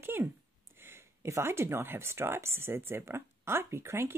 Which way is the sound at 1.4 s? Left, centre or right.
Right.